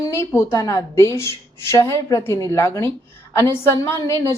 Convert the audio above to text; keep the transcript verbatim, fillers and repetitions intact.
તેમની પોતાના દેશ, શહેર પ્રત્યેની લાગણી અને સન્માનને.